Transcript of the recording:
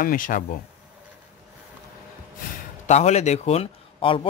মেশাবো। তাহলে দেখুন, অল্প।